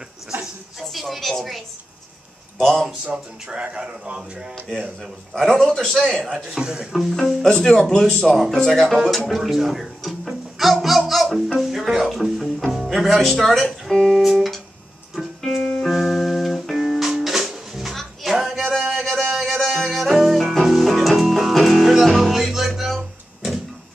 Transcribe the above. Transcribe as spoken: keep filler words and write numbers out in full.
Let's do Three Days Grace. Bomb something track. I don't know. Bomb track. Yeah, that was. I don't know what they're saying. I just mimic. Let's do our blues song because I got my whip my words out here. Oh, oh, oh! Here we go. Remember how you started? Uh, yeah. I gotta, I gotta, I gotta, I gotta. Yeah. Hear that little lead lick though?